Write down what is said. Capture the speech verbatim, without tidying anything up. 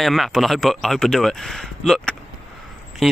A map, and I hope I, I hope I do it. Look. Can you